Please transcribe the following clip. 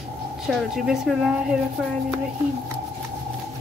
चलो जी, बिस्मिल्लाहिर्रहमानिर्रहीम।